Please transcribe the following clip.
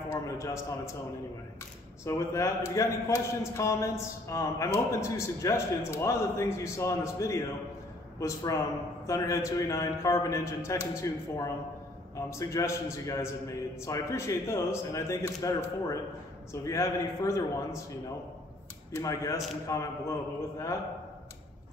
Form and adjust on its own anyway. So with that, if you got any questions, comments, I'm open to suggestions. A lot of the things you saw in this video was from Thunderhead 289, Carbon Engine, Tech and Tune Forum, suggestions you guys have made. So I appreciate those, and I think it's better for it. So if you have any further ones, you know, be my guest and comment below. But with that,